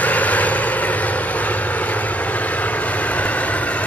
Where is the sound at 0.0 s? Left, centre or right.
Left.